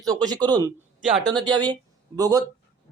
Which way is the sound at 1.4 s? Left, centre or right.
Centre.